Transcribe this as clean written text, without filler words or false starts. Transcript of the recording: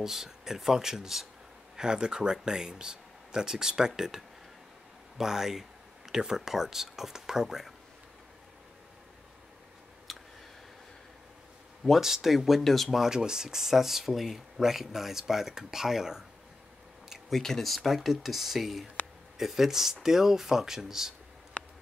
And functions have the correct names. That's expected by different parts of the program. Once the Windows module is successfully recognized by the compiler, we can inspect it to see if it still functions.